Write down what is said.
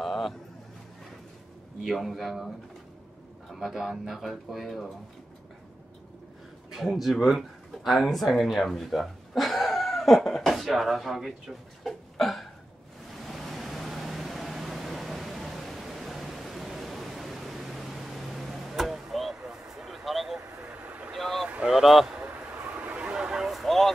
이 영상은 아마도 안 나갈 거예요. 편집은 안상은이 합니다. 지 알아서 하겠죠. 잘 가라.